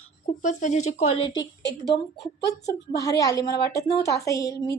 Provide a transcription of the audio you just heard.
खूपच म्हणजे ह्याची क्वालिटी एकदम खूपच भारी आली. मला वाटत नव्हतं असं येईल. मी.